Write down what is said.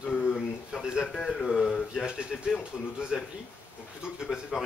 De faire des appels via HTTP entre nos deux applis. Donc plutôt que de passer par